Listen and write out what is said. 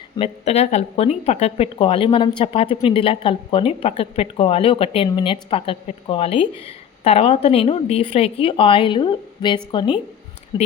మెత్తగా కలుపుకొని పక్కకు పెట్టుకోవాలి. మనం చపాతీ పిండిలా కలుపుకొని పక్కకు పెట్టుకోవాలి. ఒక 10 మినిట్స్ పక్కకు పెట్టుకోవాలి. తర్వాత నేను డీప్ ఫ్రైకి ఆయిల్ వేసుకొని.